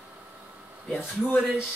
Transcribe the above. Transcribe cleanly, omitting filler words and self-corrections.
Wer flurisch.